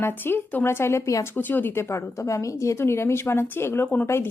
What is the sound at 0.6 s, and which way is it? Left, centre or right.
Speech, left.